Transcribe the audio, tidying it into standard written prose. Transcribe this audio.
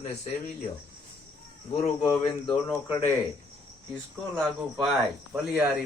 ને સેવી લ્યો. ગુરુ ગોવિંદ દોનો ખડે, કિસકો લાગુ પાય, બલિયારી.